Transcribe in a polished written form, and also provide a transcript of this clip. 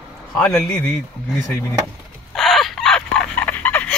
हाँ, नल्ली थी, इतनी सही भी नहीं थी।